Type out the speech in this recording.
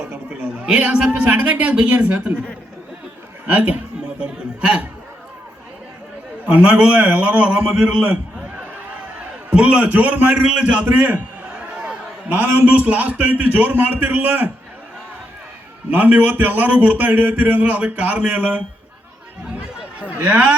ಮಾತಾಡ್ತಿಲ್ಲ ಅಲ್ಲ. ಏ, ಒಂದ್ ಸ್ವಲ್ಪ ಸೊಡಗಡ್ಡ್ಯಾಗ ಬಗೆಹರಿಸಿ ಹೇಳ್ತಾನೆ. ಓಕೆ. ಮಾತಾಡ್ತೀನಿ. ಹಾ. ಅಣ್ಣಗೋಳ, ಎಲ್ಲಾರು ಆರಾಮದಿರಲ್ಲ? ಫುಲ್ ಜೋರ್ ಮಾಡಿರಿಲ್ಲ ಜಾತ್ರೆ? ನಾನೊಂದ್ ದಿವ್ಸ ಲಾಸ್ಟ್ ಐತಿ, ಜೋರ್ ಮಾಡ್ತಿರಲ್ಲ? ನಾನು ಇವತ್ತು ಎಲ್ಲಾರು ಗುರ್ತಾ ಹಿಡಿಯತ್ತೀರಿ ಅಂದ್ರೆ ಅದಕ್ಕೆ ಕಾರಣ ಏನ?